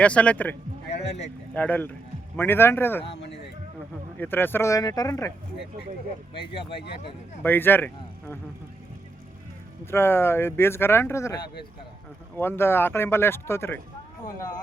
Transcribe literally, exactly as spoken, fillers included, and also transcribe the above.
ಎಸಲ್ ಐತ್ರಿ? ಎರಡಲ್ಲಿ ಐತೆ. ಎರಡಲ್ಲ ರೀ. ಮಣಿದಾನ್ರಿ ಅದು? ಹಾಂ, ಮನಿದ. ಹಾಂ ಹಾಂ ಇದ್ರ ಹೆಸರು ಏನು ಇಟ್ಟಾರೇನ್ರಿ? ಬೈಜ, ಬೈಜ. ಬೈಜ ರೀ. ಹಾಂ ಹಾಂ ಹಾಂ ಇದ್ರ ಬೀಜ ಕರ ಏನ್ರಿ ಅದು ರೀ? ಬೇಸ್ಕರ. ಒಂದು ಆಕಳ ಹಿಂಬಲ್ ಎಷ್ಟು ತೋತ್ರಿ? ಒಂದು.